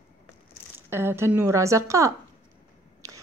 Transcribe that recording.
تنورة زرقاء.